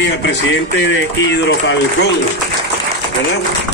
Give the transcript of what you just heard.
Al presidente de Hidrofalcón, ¿verdad?